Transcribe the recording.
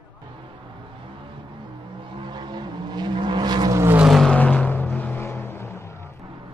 (no speech)